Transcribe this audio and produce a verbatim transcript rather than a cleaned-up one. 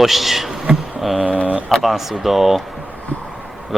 Awansu do